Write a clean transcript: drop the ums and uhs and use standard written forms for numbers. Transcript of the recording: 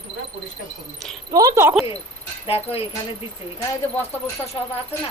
পরিষ্কার করবি। ও তখন দেখো এখানে দিচ্ছে, এখানে যে বস্তা বস্তা সব আছে না।